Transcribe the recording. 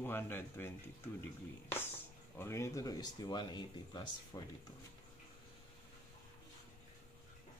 222 degrees. All you need to do is the 180 plus 42.